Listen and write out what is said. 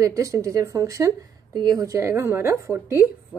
Greatest integer function, तो ये हो जाएगा हमारा 41।